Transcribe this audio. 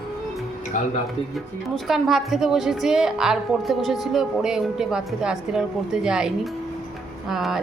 কাল রাতে গেছি। মুস্কান ভাত খেতে বসেছে আর পড়তে বসেছিল, পড়ে উঠে ভাত খেতে আজকে আর পড়তে যায়নি। আর।